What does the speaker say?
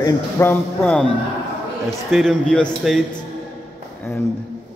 In Prampram, a Stadium View Estate, and